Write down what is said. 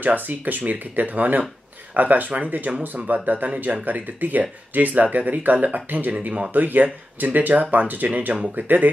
85 कश्मीर खित्ते थमां न। आकाशवाणी दे जम्मू संवाददाता नै जानकारी दित्ती ऐ जे इस लागै करी कल अट्ठें जनें दी मौत होई ऐ, जिंदे चा पंज जने जम्मू खित्ते दे।